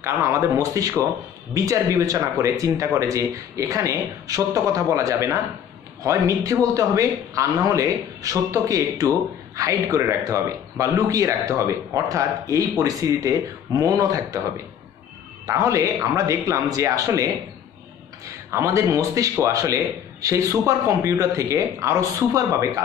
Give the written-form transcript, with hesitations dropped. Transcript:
কারণ আমাদের মস্তিষ্ক বিচার বিবেচনা করে চিন্তা করে যে এখানে সত্য কথা বলা যাবে না, হয় মিথ্যে বলতে হবে, আর না হলে সত্যকে একটু হাইড করে রাখতে হবে বা লুকিয়ে রাখতে হবে, অর্থাৎ এই পরিস্থিতিতে মৌন থাকতে হবে। তাহলে আমরা দেখলাম যে আসলে আমাদের মস্তিষ্ক আসলে সেই সুপার কম্পিউটার থেকে আরও সুপারভাবে কাজ।